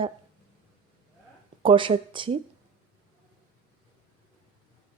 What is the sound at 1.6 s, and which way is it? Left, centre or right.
Speech, right.